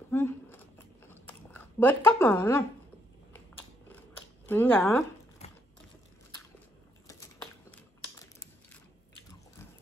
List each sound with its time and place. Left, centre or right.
0.1 s a sound: centre
1.1 s chewing: centre
4.5 s speech: centre
5.4 s typing: left